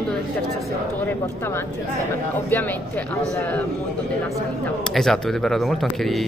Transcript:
Del terzo settore porta avanti insieme ovviamente al mondo della sanità. Esatto, avete parlato molto anche di